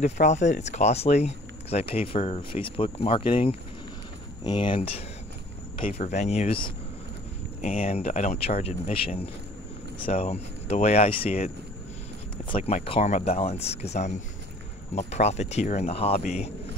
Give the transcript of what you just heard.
Profit, it's costly because I pay for Facebook marketing and pay for venues, and I don't charge admission. So the way I see it, it's like my karma balance, because I'm a profiteer in the hobby.